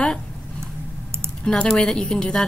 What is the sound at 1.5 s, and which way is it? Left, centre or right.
Speech, centre.